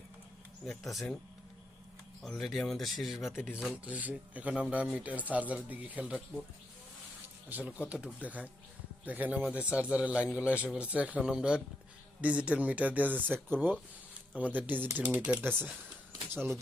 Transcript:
দেখতেছেন অলরেডি আমাদের সিরিজ বাতিটি জ্বলতেছে। এখন আমরা মিটার চার্জারের দিকে খেয়াল রাখবো আসলে কতটুকু দেখায়। দেখেন আমাদের চার্জারের লাইনগুলো এসে পড়েছে। এখন আমরা ডিজিটাল মিটার দিয়ে চেক করব। আমাদের ডিজিটাল মিটারটা চালু।